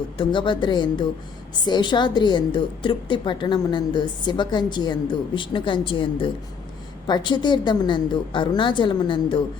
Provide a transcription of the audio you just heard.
తుంగభద్రయందు, శేషాద్రియందు, తృప్తి పట్టణమునందు, శివకంచియందు, విష్ణుకంచియందు, పక్షితీర్థమునందు, అరుణాచలమునందు,